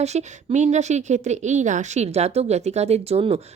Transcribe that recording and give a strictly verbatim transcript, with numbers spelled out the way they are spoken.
রাশি মীন রাশির ক্ষেত্রে এই রাশির জাতক জাতিকাদের জন্য।